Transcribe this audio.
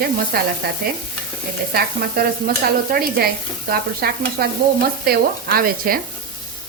મસાલા સાથે. એટલે શાકમાં સરસ મસાલો ચડી જાય તો આપણું શાકનો સ્વાદ બહુ મસ્ત એવો આવે છે.